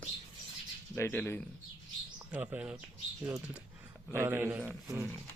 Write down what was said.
Light వెలిగింది. Of అయినట్టు ఇది అవుతుంది. లైట్ ఆన్ అయినట్టు. వెలుగుతుంది.